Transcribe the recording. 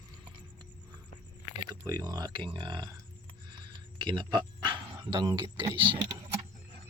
Ito po yung aking kinapa. Danggit guys yan.